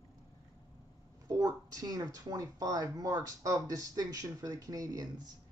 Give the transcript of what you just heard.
14 of 25 marks of distinction for the Canadiens.